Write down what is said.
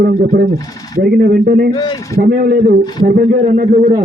చెప్పడం జరిగిన వెంటనే సమయం లేదు, సర్పంచ్ గారు అన్నట్లు కూడా.